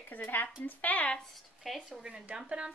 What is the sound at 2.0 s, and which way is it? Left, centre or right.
Speech, right.